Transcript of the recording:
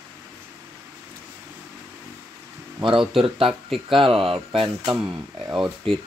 Marauder Tactical Phantom Audit.